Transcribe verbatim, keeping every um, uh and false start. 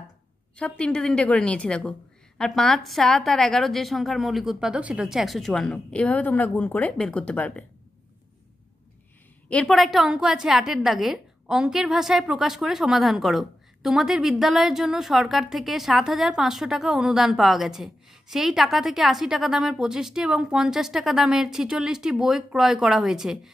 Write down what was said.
সব তিনটে তিনটে করে নিয়েছি দেখো। আর পাঁচ, সাত আর এগারো যে সংখ্যার মৌলিক উৎপাদক সেটা হচ্ছে একশো চুয়ান্ন। এইভাবে তোমরা গুণ করে বের করতে পারবে। এরপর একটা অঙ্ক আছে আটের দাগের, অঙ্কের ভাষায় প্রকাশ করে সমাধান করো। তোমাদের বিদ্যালয়ের জন্য সরকার থেকে সাত হাজার পাঁচশো টাকা অনুদান পাওয়া গেছে। সেই টাকা থেকে আশি টাকা দামের পঁচিশটি এবং পঞ্চাশ টাকা দামের ছিচল্লিশটি বই ক্রয় করা হয়েছে।